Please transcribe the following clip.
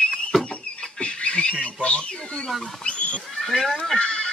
Kuyu pa.